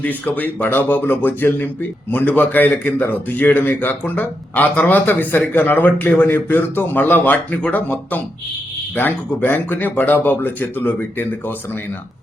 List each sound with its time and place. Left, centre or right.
0.0 s speech: left